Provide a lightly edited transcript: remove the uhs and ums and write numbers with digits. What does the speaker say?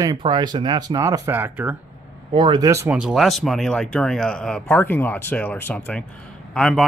Same price, and that's not a factor, or this one's less money, like during a parking lot sale or something, I'm buying.